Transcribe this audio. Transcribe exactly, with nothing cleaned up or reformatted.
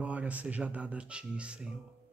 Glória seja dada a Ti, Senhor.